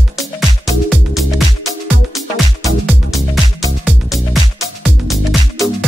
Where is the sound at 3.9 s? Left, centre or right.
Centre.